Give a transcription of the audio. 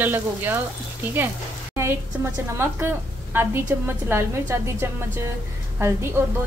अलग हो गया, ठीक है। 1 चम्मच नमक, आधी चम्मच लाल मिर्च, आधी चम्मच हल्दी और 2।